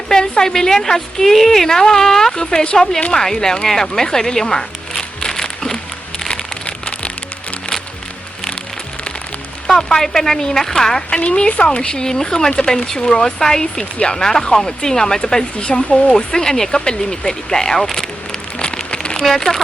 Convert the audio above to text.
เป็นไซบีเรียนฮัสกี้น่ารักคือเฟยชอบเลี้ยงหมาอยู่แล้วไง แต่ไม่เคยได้เลี้ยงหมา ต่อไปเป็นอันนี้นะคะ อันนี้มี 2 ชิ้น คือมันจะเป็นชูโรไส้สีเขียวนะ แต่ของจริงอ่ะมันจะเป็นสีชมพู ซึ่งอันเนี้ยก็เป็น limited อีกแล้ว เนื้อจะ